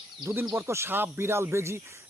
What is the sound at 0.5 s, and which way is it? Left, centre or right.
Speech, right.